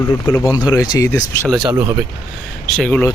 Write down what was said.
রুটগুলো বন্ধ রয়েছে, ঈদ স্পেশালে চালু হবে, সেগুলো।